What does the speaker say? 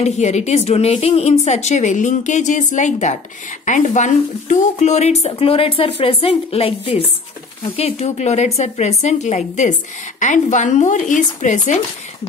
And here it is donating in such a way, linkage is like that, and two chlorides are present like this. Okay, two chlorides are present like this, and one more is present.